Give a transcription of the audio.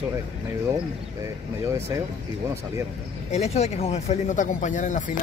Me ayudó, me dio deseo y bueno, salieron. El hecho de que Jorge Félix no te acompañara en la final.